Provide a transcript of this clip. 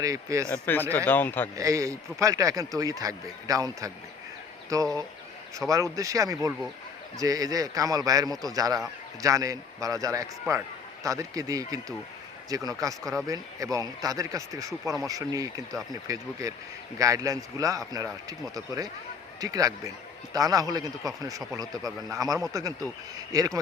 এই পেজ মানে পেজটা ডাউন থাকবে, এই প্রোফাইলটা কিন্তু থাকবে, ডাউন থাকবে। তো সবার উদ্দেশ্যে আমি বলবো যে এই যে কামাল ভাইয়ের মতো যারা জানেন বা যারা এক্সপার্ট তাদেরকে দিয়ে কিন্তু যে কোনো কাজ করাবেন এবং তাদের কাছ থেকে সুপরামর্শ নিয়ে কিন্তু আপনি ফেসবুকের গাইডলাইন্সগুলো আপনারা ঠিকমতো করে ঠিক রাখবেন। তা না হলে কিন্তু কখনোই সফল হতে পারবেন না। আমার মতো কিন্তু এরকম।